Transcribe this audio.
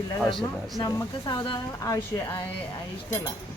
ആവശ്യമില്ല. നമുക്ക് സാധാ ആവശ്യം ഇഷ്ടമല്ല.